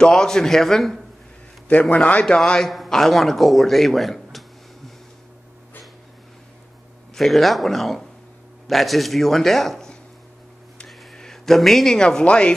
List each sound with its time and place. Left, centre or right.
0.0 s a man's voice: centre
1.7 s a man's voice: left
2.2 s a man's voice: centre
2.7 s a man's voice: centre
7.2 s speech: centre